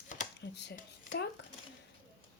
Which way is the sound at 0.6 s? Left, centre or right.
Left.